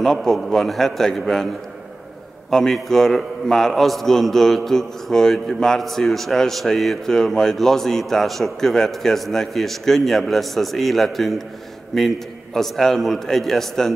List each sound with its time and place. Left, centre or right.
0.0 s a man's voice: centre
2.5 s a man's voice: centre